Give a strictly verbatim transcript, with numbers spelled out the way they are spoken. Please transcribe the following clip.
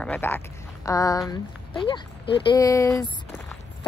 My back. Um, but yeah, it is.